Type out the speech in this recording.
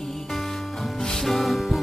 Ang siyang.